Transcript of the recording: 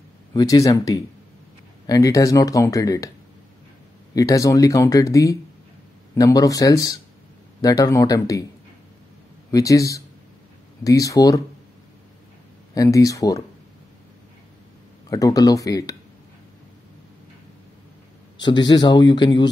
which is empty, and it has not counted it. It has only counted the number of cells that are not empty, which is these 4 and these 4, a total of 8. So this is how you can use